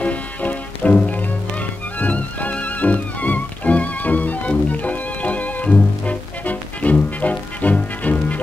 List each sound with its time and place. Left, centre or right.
0.0 s music: left